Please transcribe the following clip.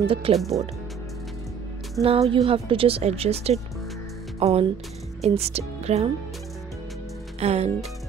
The clipboard. Now you have to just adjust it on Instagram and